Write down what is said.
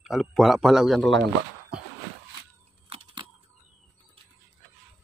Kali balak-balak hujan telangan, Pak.